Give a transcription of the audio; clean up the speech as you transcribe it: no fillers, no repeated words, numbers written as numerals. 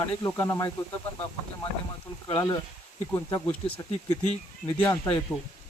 अनेक लोकांना माहीत होतं, पण बापूंच्या माध्यमातून कळालं की कोणत्या गोष्टीसाठी किती निधी आणता येतो.